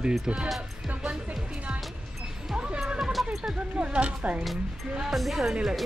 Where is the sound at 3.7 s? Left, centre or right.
Right.